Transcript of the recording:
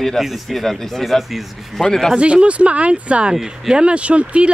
Ich sehe das, ich sehe das. Dieses Gefühl. Freunde, das Also ich muss mal eins sagen, wir haben ja schon viele